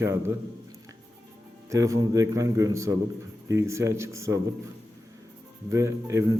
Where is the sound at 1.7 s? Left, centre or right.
Centre.